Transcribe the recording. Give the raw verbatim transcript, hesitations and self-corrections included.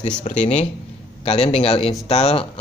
Disk seperti ini, kalian tinggal install.